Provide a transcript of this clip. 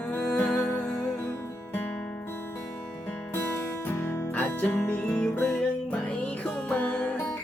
อาจจะมีเรื่องใหม่เข้ามา